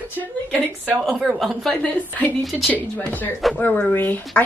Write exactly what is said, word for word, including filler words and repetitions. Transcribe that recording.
I'm genuinely getting so overwhelmed by this. I need to change my shirt. Where were we? I